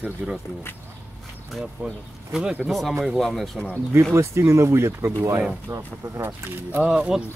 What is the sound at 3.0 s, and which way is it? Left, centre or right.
Speech, centre.